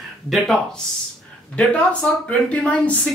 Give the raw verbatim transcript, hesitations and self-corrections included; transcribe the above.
Debtors. Debtors are twenty-nine six.